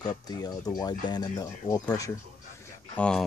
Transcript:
Up the wideband and the oil pressure.